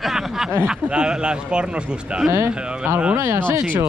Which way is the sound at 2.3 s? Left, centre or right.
Right.